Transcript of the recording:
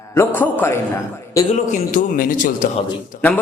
লক্ষ্যও করেন না। এগুলো কিন্তু মেনে চলতে হবে। নাম্বার